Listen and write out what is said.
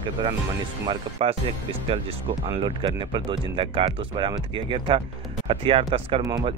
के दौरान मनीष कुमार के पास एक पिस्टल जिसको अनलोड करने पर 2 जिंदा कारतूस बरामद किया गया था। हथियार तस्कर मोहम्मद।